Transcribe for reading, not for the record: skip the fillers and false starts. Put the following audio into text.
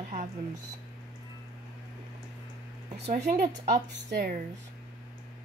Happens. So I think it's upstairs.